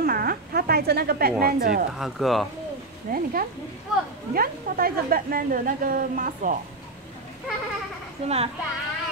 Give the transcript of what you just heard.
马，他戴着那个 Batman 的。几大个！来，你看，你看，他戴着 Batman 的那个 mask 哦，是吗？